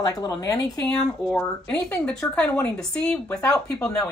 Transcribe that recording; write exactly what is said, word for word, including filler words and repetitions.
Like a little nanny cam or anything that you're kind of wanting to see without people knowing.